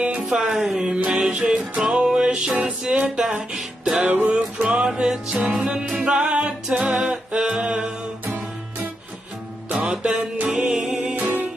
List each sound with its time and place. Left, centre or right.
0.0 s music: right
0.3 s music: centre
0.9 s music: right
5.3 s music: right
5.5 s music: centre
7.1 s a sound: centre
9.8 s music: centre
11.1 s music: right